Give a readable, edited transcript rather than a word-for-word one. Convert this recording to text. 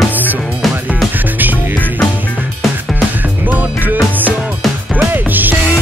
Son, allez, chérie, monte le son, ouais, chérie.